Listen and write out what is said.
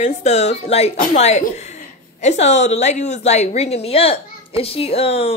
And stuff. Like, I'm like, and so the lady was like ringing me up, and she